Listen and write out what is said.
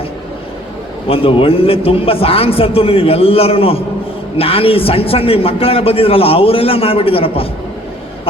ಒಂದು ಒಳ್ಳೆ ತುಂಬ ಸಾಂಗ್ಸ್ ಅಂತೂ ನೀವೆಲ್ಲರೂ, ನಾನು ಈ ಸಣ್ಣ ಸಣ್ಣ ಈ ಮಕ್ಕಳೆಲ್ಲ ಬಂದಿದ್ರಲ್ಲ, ಅವರೆಲ್ಲ ಮಾಡಿಬಿಟ್ಟಿದಾರಪ್ಪ.